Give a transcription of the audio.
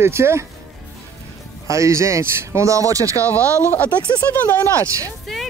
Tietê? Aí, gente, vamos dar uma voltinha de cavalo. Até que você sabe andar, hein, Nath? Eu sei.